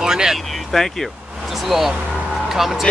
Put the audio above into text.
Barnett. Thank you. Just a little commentary.